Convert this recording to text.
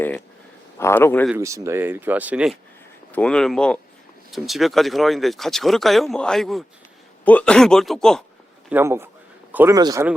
바로 보내드리고 있습니다. 예, 이렇게 왔으니 또 오늘 뭐 좀 집에까지 걸어가는데 같이 걸을까요? 뭐 아이고 뭘 또 꺼. 그냥 뭐 걸으면서 가는.